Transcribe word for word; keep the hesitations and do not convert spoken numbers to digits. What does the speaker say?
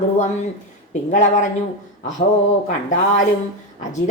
ധ്രുവം. പിങ്കള പറഞ്ഞു, അഹോ കണ്ടാലും അജിത.